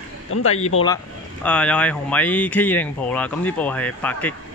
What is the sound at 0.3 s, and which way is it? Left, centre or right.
Speech, left.